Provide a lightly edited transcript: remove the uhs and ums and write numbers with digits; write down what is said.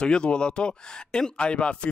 Madaxtooyadu wadato in ayba.